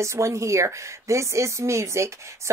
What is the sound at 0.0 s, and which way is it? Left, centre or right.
Speech, right.